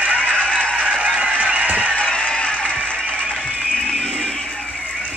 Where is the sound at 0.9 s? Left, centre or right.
Centre.